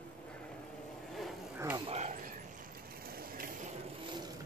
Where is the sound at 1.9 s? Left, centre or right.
Right.